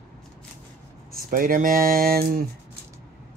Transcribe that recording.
Spider-Man.